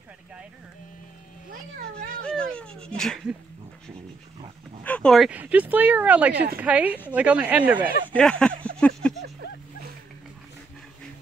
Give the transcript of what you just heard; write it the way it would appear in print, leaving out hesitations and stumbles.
Try to guide her. Fling her around like Lori, just fling her around like she's a kite, like on the end of it. Yeah.